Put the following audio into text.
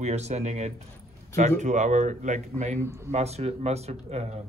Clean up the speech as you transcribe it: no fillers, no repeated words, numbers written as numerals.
We are sending it back to our like main master.